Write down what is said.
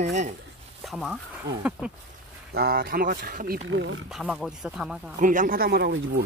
담아? 어. 야, 담아가 참 이쁘고요. 담아가 어딨어, 담아가. 그럼 양파 담아라고 그러지 뭘.